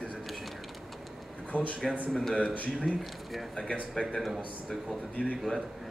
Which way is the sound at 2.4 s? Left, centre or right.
Left.